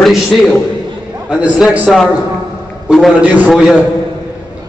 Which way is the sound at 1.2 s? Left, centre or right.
Centre.